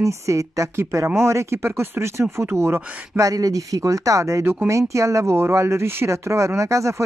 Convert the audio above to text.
Nissetta, chi per amore, chi per costruirsi un futuro. Varie le difficoltà, dai documenti al lavoro, al riuscire a trovare una casa fuori.